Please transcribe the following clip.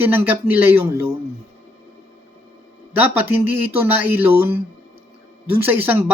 Tinanggap nila yung loan. Dapat hindi ito na-loan dun sa isang